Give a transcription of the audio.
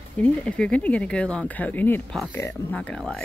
If you're gonna get a good long coat, you need a pocket. I'm not gonna lie.